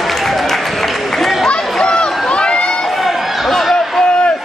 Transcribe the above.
Let's go, Boris! Let's go, boys!